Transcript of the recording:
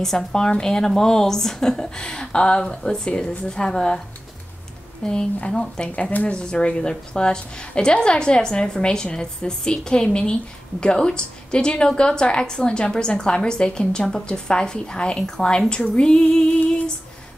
Some farm animals. Let's see, does this have a thing? I think this is a regular plush. It does actually have some information. It's the CK Mini Goat. Did you know goats are excellent jumpers and climbers? They can jump up to 5 feet high and climb trees.